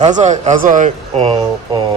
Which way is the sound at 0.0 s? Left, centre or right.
Centre.